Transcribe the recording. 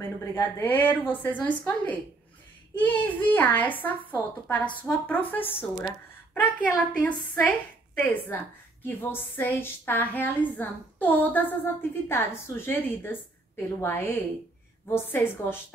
Comendo brigadeiro, vocês vão escolher. E enviar essa foto para a sua professora, para que ela tenha certeza que você está realizando todas as atividades sugeridas pelo AEE. Vocês gostaram?